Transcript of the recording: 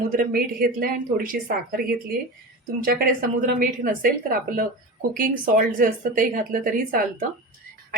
समुद्र मीठ घेतलं आहे आणि थोडीशी साखर घेतली आहे. तुमच्याकडे समुद्र मीठ नसेल तर आपलं कुकिंग सॉल्ट जे असतं ते घातलं तरी चालतं.